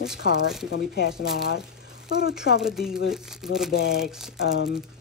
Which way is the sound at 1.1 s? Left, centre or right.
Centre.